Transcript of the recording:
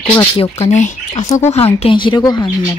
5月4日ね、朝ごはん兼昼ごはんになり